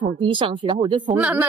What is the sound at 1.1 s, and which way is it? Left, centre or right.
Speech, centre.